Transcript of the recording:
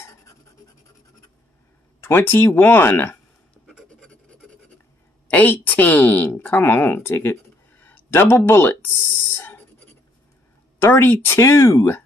21. 18. Come on, ticket. Double bullets. 32.